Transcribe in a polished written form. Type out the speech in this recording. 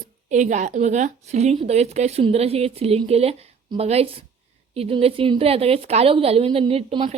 एक बघा, सिलिंग सुद्धा गाईस काय सुंदर अशी काही सिलिंग केले. बघायच, इथून काही एंट्री. आता काही कालोख झाली म्हणजे नीट तुम्हाला.